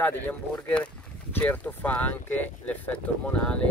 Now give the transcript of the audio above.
Degli hamburger certo fa anche l'effetto ormonale.